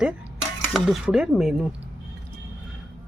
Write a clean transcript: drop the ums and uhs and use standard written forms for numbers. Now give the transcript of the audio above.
দুপুরের মেনু।